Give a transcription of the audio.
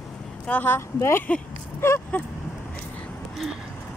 Kaha, be.